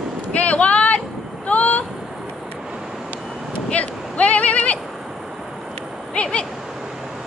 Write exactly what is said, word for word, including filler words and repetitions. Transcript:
Okay, one, two. Okay, wait, wait, wait, wait, wait. Wait, wait.